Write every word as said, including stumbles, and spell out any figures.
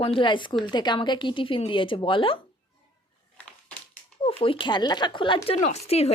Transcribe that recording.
বন্ধুরা, স্কুল থেকে আমাকে কি টিফিন দিয়েছে বলো? উফ, ওই খেলনাটা খোলার জন্য অস্থির হয়ে।